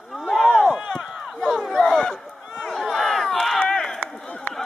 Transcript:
No!